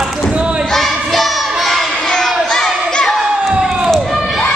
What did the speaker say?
9, 1, 2, 3, go!